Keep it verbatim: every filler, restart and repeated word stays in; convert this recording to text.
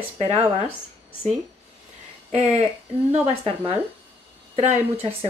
Esperabas, ¿sí? Eh, no va a estar mal, trae muchas